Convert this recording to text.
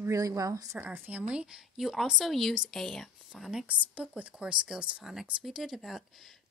Really well for our family. You also use a phonics book with Core Skills Phonics. We did about